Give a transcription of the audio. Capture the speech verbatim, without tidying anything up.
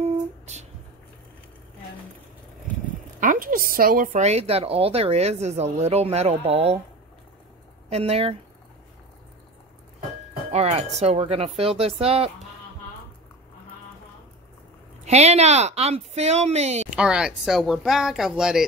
I'm just so afraid that all there is is a little metal ball in there. All right, so we're gonna fill this up. Hannah, I'm filming. All right, so we're back. I've let it